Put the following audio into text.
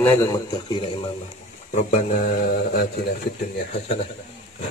Lil muttaqina imama. Rabbana atina fid dunya hasanah.